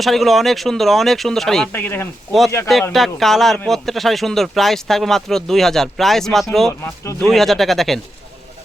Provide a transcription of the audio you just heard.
শাড়িগুলো অনেক সুন্দর, অনেক সুন্দর শাড়ি। কালারটা কি দেখেন, প্রত্যেকটা কালার, প্রত্যেকটা শাড়ি সুন্দর। প্রাইস থাকবে মাত্র 2000, প্রাইস মাত্র 2000 টাকা। দেখেন।